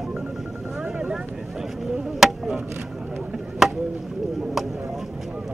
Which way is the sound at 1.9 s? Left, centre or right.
Centre.